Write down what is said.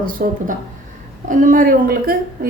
Soap தான். இந்த மாதிரி உங்களுக்கு.